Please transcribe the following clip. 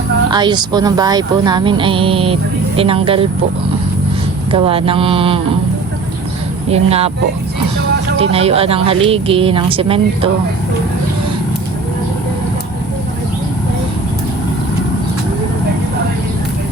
Ayos po ng bahay po namin ay tinanggal po. Gawa ng, yun nga po, tinayuan ng haligi, ng semento.